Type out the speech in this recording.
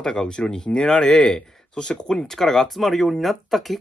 肩が後ろにひねられ、そしてここに力が集まるようになった結